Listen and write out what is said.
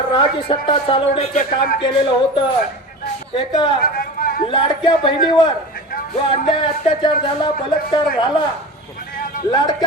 राजसत्ता चालवण्याचं काम केलेलं होतं. एका लाडक्या बहिणीवर जो अन्याय अत्याचार झाला, बलात्कार झाला, लाडक्या.